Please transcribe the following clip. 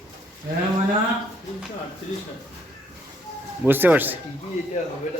হ্যাঁ, মানে বুঝতে পারছি। এটা হবে।